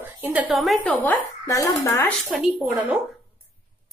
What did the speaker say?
இந்த டொமேட்டோவை நல்லா மேஷ் பண்ணி போடணும்.